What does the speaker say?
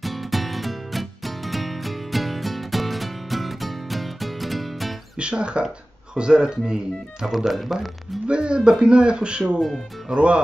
אישה אחת חוזרת מעבודה לבית, ובפינה איפשהו רואה.